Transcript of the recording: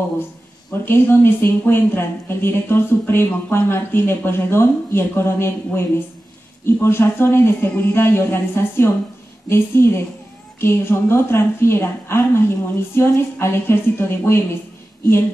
Lobos, porque es donde se encuentran el director supremo Juan Martín de Pueyrredón y el coronel Güemes. Y por razones de seguridad y organización, decide que Rondeau transfiera armas y municiones al ejército de Güemes y el